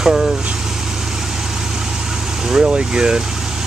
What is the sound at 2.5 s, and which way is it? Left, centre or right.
Speech, right.